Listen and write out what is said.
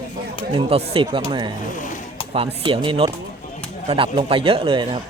1-10ครับแหม ความเสี่ยวนี่ลด ระดับลงไปเยอะเลยนะครับ